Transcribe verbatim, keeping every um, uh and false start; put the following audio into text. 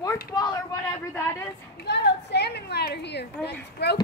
Fourth wall or whatever that is. We got a salmon ladder here that's broken.